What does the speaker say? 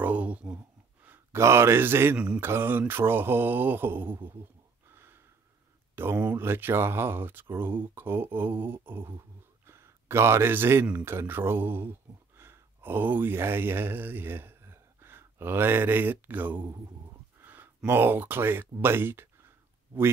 God is in control. Don't let your hearts grow cold. God is in control. Oh, yeah, yeah, yeah. Let it go. More clickbait. We